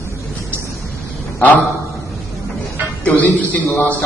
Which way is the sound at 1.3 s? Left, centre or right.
Left.